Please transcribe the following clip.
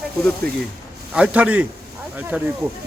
고들빼기, 알타리 있고.